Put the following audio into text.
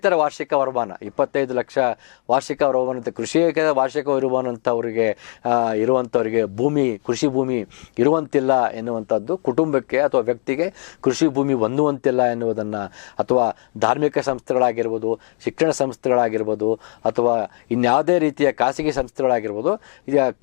ವಾರ್ಷಿಕ ವರಮಾನ 25 ಲಕ್ಷ ವಾರ್ಷಿಕ ವರಮಾನ ಅಂತ ಕೃಷಿ ವಾರ್ಷಿಕ ವರಮಾನ ಅಂತ ಅವರಿಗೆ ಇರುವಂಥವರಿಗೆ ಭೂಮಿ, ಕೃಷಿ ಭೂಮಿ ಇರುವಂತಿಲ್ಲ ಎನ್ನುವಂಥದ್ದು, ಕುಟುಂಬಕ್ಕೆ ಅಥವಾ ವ್ಯಕ್ತಿಗೆ ಕೃಷಿ ಭೂಮಿ ಹೊಂದುವಂತಿಲ್ಲ ಎನ್ನುವುದನ್ನು, ಅಥವಾ ಧಾರ್ಮಿಕ ಸಂಸ್ಥೆಗಳಾಗಿರ್ಬೋದು, ಶಿಕ್ಷಣ ಸಂಸ್ಥೆಗಳಾಗಿರ್ಬೋದು, ಅಥವಾ ಇನ್ಯಾವುದೇ ರೀತಿಯ ಖಾಸಗಿ ಸಂಸ್ಥೆಗಳಾಗಿರ್ಬೋದು, ಈಗ.